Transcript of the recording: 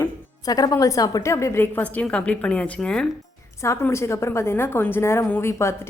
சக்கரை பொங்கல் சாப்பிட்டு அப்படியே பிரேக்ஃபாஸ்ட்டையும் கம்ப்ளீட் பண்ணியாச்சுங்க. சாப்பிட்டு முடிச்சதுக்கப்புறம் பார்த்தீங்கன்னா கொஞ்ச நேரம் மூவி பார்த்துட்டு.